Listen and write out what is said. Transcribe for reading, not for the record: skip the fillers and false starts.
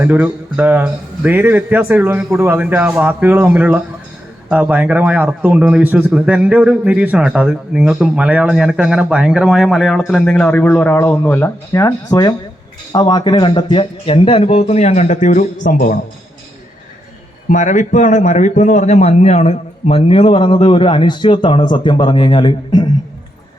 അതിന്റെ ഒരു നേരിയ വ്യത്യാസമേ ഉള്ളൂവെങ്കിൽ കൂടി അതിന്റെ ആ വാക്കുകൾ തമ്മിലുള്ള ഭയങ്കരമായ അർത്ഥമുണ്ടെന്ന് വിശ്വസിക്കുന്നു. ഇത് എന്റെ ഒരു നിരീക്ഷണം കേട്ടോ. അത് നിങ്ങൾക്ക് മലയാളം, എനിക്ക് അങ്ങനെ ഭയങ്കരമായ മലയാളത്തിൽ എന്തെങ്കിലും അറിവുള്ള ഒരാളോ ഒന്നുമല്ല. ഞാൻ സ്വയം ആ വാക്കിനെ കണ്ടെത്തിയ, എന്റെ അനുഭവത്തിൽ നിന്ന് ഞാൻ കണ്ടെത്തിയ ഒരു സംഭവമാണ്. മരവിപ്പാണ്. മരവിപ്പ് എന്ന് പറഞ്ഞാൽ മഞ്ഞാണ്. മഞ്ഞ് എന്ന് പറയുന്നത് ഒരു അനിശ്ചിതത്വമാണ് സത്യം പറഞ്ഞു കഴിഞ്ഞാൽ.